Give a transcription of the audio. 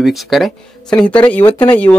ವೀಕ್ಷಕರೇ. ಸ್ನೇಹಿತರೆ, ಇವತ್ತಿನ ಈ